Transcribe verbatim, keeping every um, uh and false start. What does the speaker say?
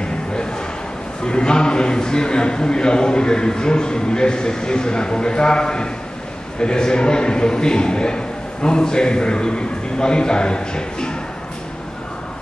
Firmando insieme alcuni lavori religiosi in diverse chiese napoletane ed eseguendo tele non sempre di, di qualità eccelsa.